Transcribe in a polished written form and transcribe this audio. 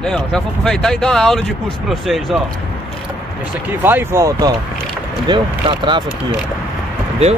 Né, ó, já vou aproveitar e dar uma aula de curso pra vocês, ó. Esse aqui vai e volta, ó. Entendeu? Tá a trava aqui, ó. Entendeu?